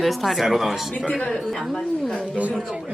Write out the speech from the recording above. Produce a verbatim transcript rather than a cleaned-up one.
내 스타일이야. 새로 나온 씨. 너무.